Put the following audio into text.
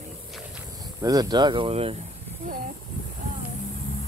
There's a duck over there. Where? Oh.